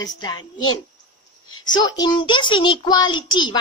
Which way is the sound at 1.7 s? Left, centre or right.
Centre.